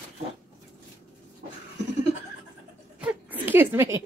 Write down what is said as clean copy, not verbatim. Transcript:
Excuse me.